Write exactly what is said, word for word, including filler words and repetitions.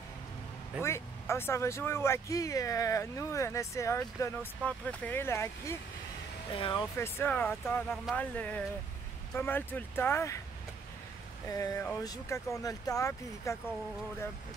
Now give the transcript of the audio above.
Ben oui, on s'en va jouer au hockey. Euh, nous, c'est un de nos sports préférés, le hockey. Euh, on fait ça en temps normal euh, pas mal tout le temps. Euh, on joue quand on a le temps, puis quand on a